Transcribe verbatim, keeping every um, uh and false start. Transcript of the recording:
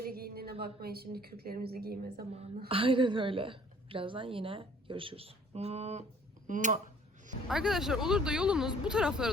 Böyle giyindiğine bakmayın, şimdi kürklerimizi giyme zamanı. Aynen öyle. Birazdan yine görüşürüz. Arkadaşlar, olur da yolunuz bu taraflara